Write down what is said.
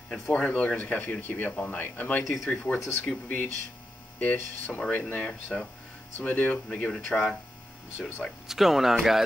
And 400 milligrams of caffeine to keep me up all night. I might do 3/4 a scoop of each, ish, somewhere right in there. So that's what I'm going to do. I'm going to give it a try. We'll see what it's like. What's going on, guys?